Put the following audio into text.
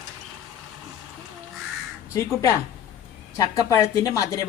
ശ്രീക്കുട്ട, ചക്കപ്പഴത്തിന്റെ മധുര.